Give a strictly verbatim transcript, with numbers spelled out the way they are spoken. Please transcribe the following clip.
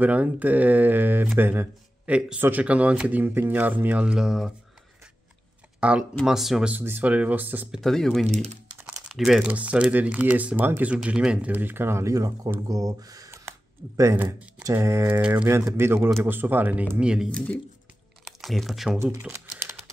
Veramente bene. E sto cercando anche di impegnarmi al, al massimo per soddisfare le vostre aspettative, quindi ripeto, se avete richieste ma anche suggerimenti per il canale, io lo accolgo bene. Cioè, ovviamente vedo quello che posso fare nei miei limiti e facciamo tutto.